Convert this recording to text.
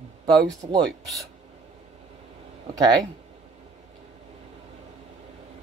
both loops. Okay?